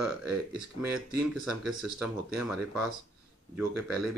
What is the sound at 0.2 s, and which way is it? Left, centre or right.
Speech, centre.